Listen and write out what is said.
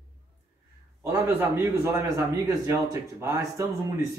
Olá meus amigos, olá minhas amigas de Alto Jequitibá, estamos no município